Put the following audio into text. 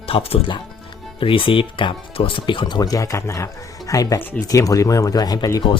Top สุดละ Receive กับตัว Speed Control แยกกันนะครับ ให้แบตลิเธียมโพลิเมอร์มาด้วยให้แบต LiPo.